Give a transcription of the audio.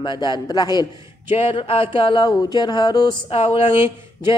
Terakhir, jer a kalau jer harus a, ulangi.